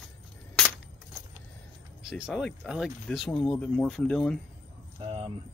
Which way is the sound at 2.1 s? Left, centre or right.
Centre.